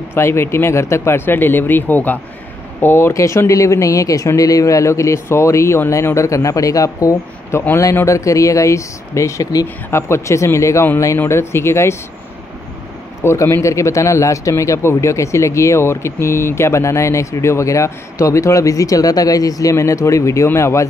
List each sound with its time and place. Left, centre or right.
0.1 s speech: left
7.7 s speech: left
9.8 s speech: left
13.2 s speech: left